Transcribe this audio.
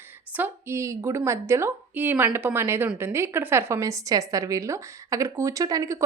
So, ఈ గుడి మధ్యలో ఈ మండపం అనేది ఉంటుంది. ఇక్కడ పెర్ఫార్మెన్స్ చేస్తారు వీళ్ళు. అక్కడ కూర్చోటానికి.